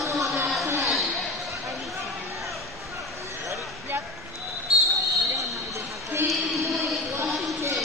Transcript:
On mat 10. Ready? Yep. We're gonna maybe have to. Katie Washington.